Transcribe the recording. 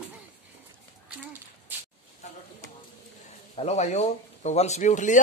Hello भाइयों, तो वंश भी उठ लिया।